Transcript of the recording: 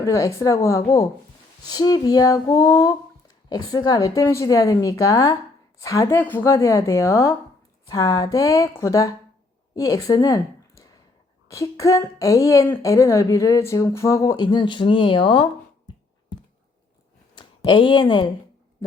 우리가 x라고 하고 12하고 x가 몇 대 몇이 돼야 됩니까? 4대 9가 돼야 돼요. 4대 9다. 이 x는 키 큰 ANL의 넓이를 지금 구하고 있는 중이에요. ANL.